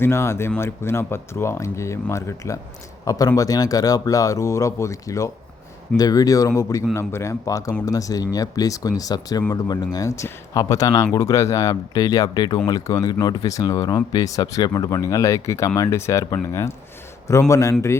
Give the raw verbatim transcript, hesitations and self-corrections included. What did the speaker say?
புதினா அதே மாதிரி புதினா பத்து ரூபா அங்கேயே மார்க்கெட்டில். அப்புறம் பார்த்தீங்கன்னா கருவேப்பிலை அறுபது ரூபா போகுது கிலோ. இந்த வீடியோ ரொம்ப பிடிக்கும்னு நம்புகிறேன். பார்க்க மட்டும் தான் செய்யுங்க. ப்ளீஸ் கொஞ்சம் சப்ஸ்கிரைப் மட்டும் பண்ணுங்கள். அப்போ தான் நான் கொடுக்குற டெய்லி அப்டேட் உங்களுக்கு வந்துட்டு நோட்டிஃபிகேஷனில் வரும். ப்ளீஸ் சப்ஸ்கிரைப் மட்டும் பண்ணுங்கள். Like, comment, share பண்ணுங்கள். ரொம்ப நன்றி.